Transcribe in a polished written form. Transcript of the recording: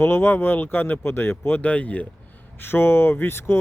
Голова ВЛК не подає, подає. Що військовий.